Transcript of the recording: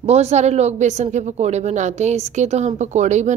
बहुत सारे लोग बेसन के पकोड़े बनाते हैं, इसके तो हम पकोड़े ही।